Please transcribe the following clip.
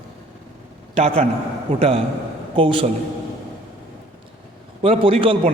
টাকা না, ওটা কৌশলে। ওরা পরিকল্পনা।